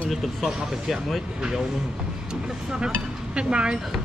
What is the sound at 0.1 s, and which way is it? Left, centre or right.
Speech, centre.